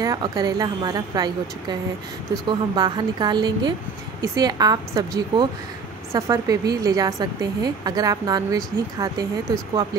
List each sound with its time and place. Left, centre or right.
0.0 s a woman's voice: centre